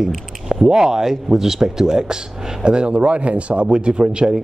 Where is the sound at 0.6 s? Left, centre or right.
Right.